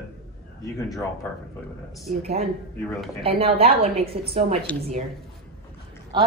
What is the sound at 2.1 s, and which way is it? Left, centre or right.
Speech, right.